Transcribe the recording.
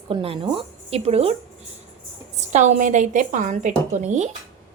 కున్నాను. ఇప్పుడు స్టవ్ మీద అయితే పాన్ పెట్టుకొని.